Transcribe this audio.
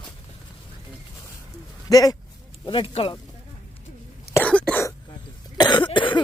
They red colour.